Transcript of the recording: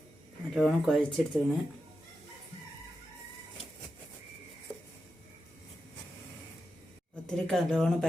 നല്ലോണം കുഴച്ചെടുത്താണ്. പത്തിരിക്ക് നല്ലോണം.